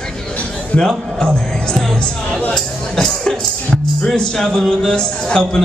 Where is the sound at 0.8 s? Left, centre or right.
Centre.